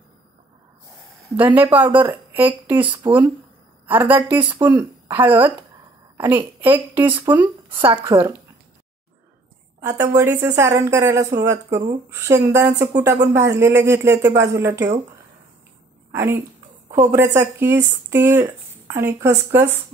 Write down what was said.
धने powder 1 teaspoon, अर्धा teaspoon हळद आणि 1 टीस्पून साखर. आता वडीचं सारण करायला सुरुवात करू. शेंगदाण्याचं कूट आपण भाजलेले घेतले ते बाजूला ठेवू आणि खोबऱ्याचा किस, तीळ आणि खसखस.